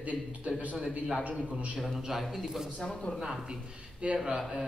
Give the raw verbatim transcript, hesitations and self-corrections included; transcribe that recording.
Del, tutte le persone del villaggio mi conoscevano già, e quindi quando siamo tornati per eh,